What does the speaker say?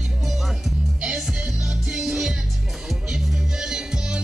Ain't said nothing yet. If you really want.